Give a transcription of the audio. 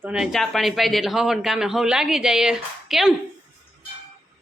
તો ને ચા પાણી પાઈ દે એટલે હહોન કામે હવ લાગી જાય. કેમ?